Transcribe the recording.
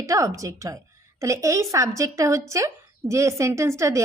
এটা অবজেক্ট হয়। তাহলে এই সাবজেক্টটা হচ্ছে যে সেন্টেন্সটা।